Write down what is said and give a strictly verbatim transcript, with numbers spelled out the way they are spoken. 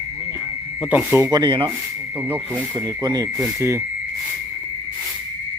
มันต้องสูงกว่านี้เนาะต้องยกสูงขึ้นอีกกว่านี้พื้นที่